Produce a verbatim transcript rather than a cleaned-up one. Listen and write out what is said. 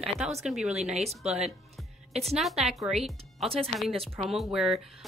I thought it was gonna be really nice, but it's not that great. Ulta is having this promo where